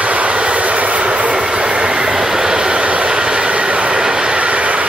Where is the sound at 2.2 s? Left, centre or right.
Right.